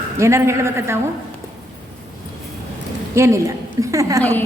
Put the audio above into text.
ಏನಾರು ಹೇಳ್ಬೇಕಾ ತಾವು? ಏನಿಲ್ಲ.